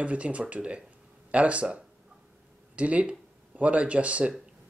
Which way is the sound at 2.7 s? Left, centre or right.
Right.